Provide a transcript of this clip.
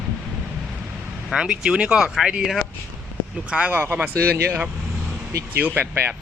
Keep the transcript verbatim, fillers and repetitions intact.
หางบิ๊กจิ๋วนี่ก็ขายดีนะครับ ลูกค้าก็เข้ามาซื้อกันเยอะครับ บิ๊กจิ๋วแปดแปด